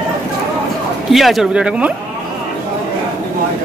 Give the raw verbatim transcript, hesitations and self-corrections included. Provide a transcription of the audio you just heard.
কি আছে ওর ভিতরে ঠাকুমা?